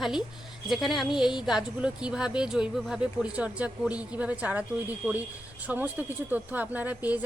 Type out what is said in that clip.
খালি, যেখানে আমি এই গাছগুলো কিভাবে জৈবভাবে পরিচর্যা করি, কিভাবে চারা তৈরি করি, সমস্ত কিছু তথ্য আপনারা পেয়ে।